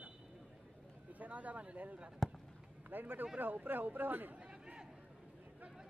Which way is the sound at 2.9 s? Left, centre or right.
Right.